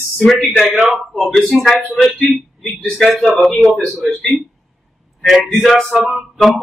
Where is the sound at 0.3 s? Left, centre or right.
Centre.